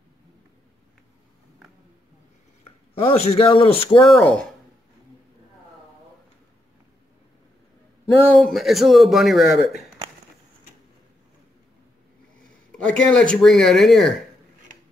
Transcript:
Oh, she's got a little squirrel. No, it's a little bunny rabbit. I can't let you bring that in here.